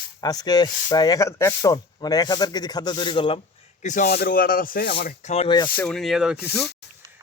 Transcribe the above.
আজকে প্রায় 1 টন মানে 1000 কেজি খাদ্য তৈরি করলাম। কিছু আমাদের অর্ডার আছে, আমার খামার ভাই আসছে, উনি নিয়ে যাবে কিছু।